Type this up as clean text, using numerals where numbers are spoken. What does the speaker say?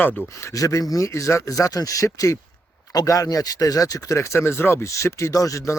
Żeby zacząć szybciej ogarniać te rzeczy, które chcemy zrobić, szybciej dążyć do